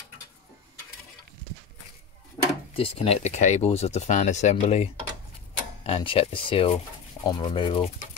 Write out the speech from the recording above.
Disconnect the cables of the fan assembly and check the seal on removal.